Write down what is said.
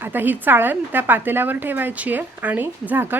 आता ही चाळण त्या पातेल्यावर ठेवायची आहे आणि झाकण.